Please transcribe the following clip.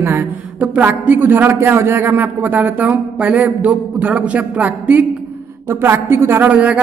है। तो प्राकृतिक उदाहरण क्या हो जाएगा मैं आपको बता देता हूँ। पहले दो उदाहरण पूछा प्राकृतिक, तो प्राकृतिक उदाहरण हो जाएगा।